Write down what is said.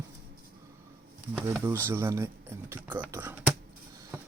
Вибив зелений індикатор.